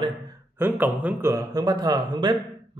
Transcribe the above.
Này, hướng cổng, hướng cửa, hướng ban thờ, hướng bếp.